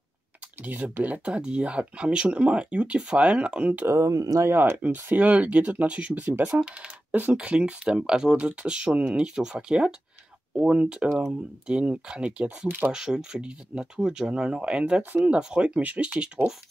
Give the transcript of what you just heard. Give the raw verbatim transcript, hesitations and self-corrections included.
Diese Blätter, die hat, haben mir schon immer gut gefallen und ähm, naja, im Sale geht es natürlich ein bisschen besser. Ist ein Cling-Stamp, also das ist schon nicht so verkehrt. Und ähm, den kann ich jetzt super schön für dieses Naturjournal noch einsetzen. Da freue ich mich richtig drauf.